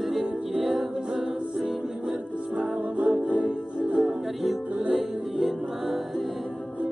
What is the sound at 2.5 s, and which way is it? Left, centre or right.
Music, right.